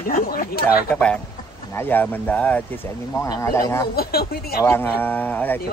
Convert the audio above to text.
Chào các bạn, nãy giờ mình đã chia sẻ những món ăn ở đây ha. Đồ ăn ở đây.